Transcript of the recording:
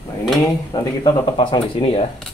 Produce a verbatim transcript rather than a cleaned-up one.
Nah, ini nanti kita tetap pasang di sini ya.